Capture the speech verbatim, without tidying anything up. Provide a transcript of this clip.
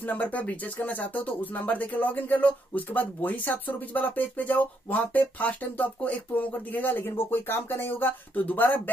Number पे आप recharge करना चाहते हो तो उस नंबर देके लॉग इन कर लो। उसके बाद वही सात सौ रुपीज वाला पेज पे जाओ, वहां पे फर्स्ट टाइम तो आपको एक प्रोमो कोड दिखेगा लेकिन वो कोई काम का नहीं होगा, तो दोबारा।